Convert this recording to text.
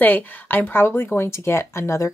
Say I'm probably going to get another